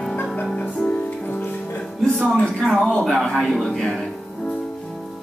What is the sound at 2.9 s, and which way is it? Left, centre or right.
Speech, centre.